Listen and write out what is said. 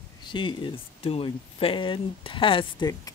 She is doing fantastic.